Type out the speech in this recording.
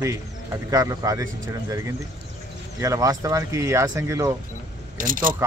అధికారులకు ఆదేశించడం జరిగింది. ఇవాళ వాస్తవానికి ఈ యాసంగిలో ఎంతో